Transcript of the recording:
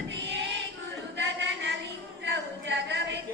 ಗುರು ಗಗನಲಿಂಗವು ಜಗವೇ.